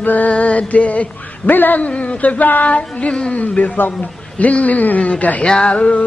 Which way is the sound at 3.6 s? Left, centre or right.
Left.